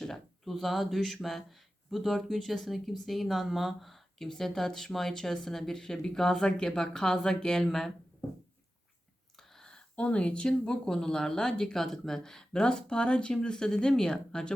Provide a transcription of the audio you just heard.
Tuzağa düşme. Bu 4 gün içerisinde kimseye inanma. Kimseye tartışma içerisine bir şey, bir gaza gelme. Onun için bu konularla dikkat etme. Biraz para cimrisi dedim ya.